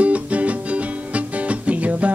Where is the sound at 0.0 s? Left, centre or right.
Right.